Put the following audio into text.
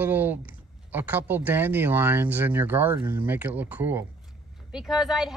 A couple dandelions in your garden and make it look cool? Because I'd